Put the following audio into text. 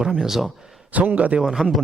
하면서 성가대원 한 분.